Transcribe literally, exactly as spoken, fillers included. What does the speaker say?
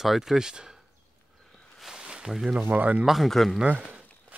Zeit kriegt, mal hier nochmal einen machen können, ne?